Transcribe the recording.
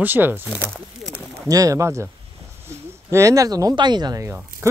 불씨가 그렇습니다. 예, 맞아. 예, 옛날에 또 논땅이잖아요, 이거.